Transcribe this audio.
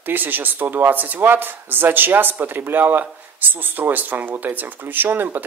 1120 ватт за час потребляла с устройством вот этим включенным.